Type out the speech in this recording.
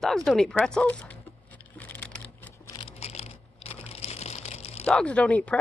Dogs don't eat pretzels. Dogs don't eat pretzels.